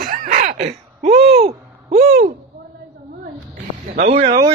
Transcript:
Woo! Woo! Nahuya, nahuya.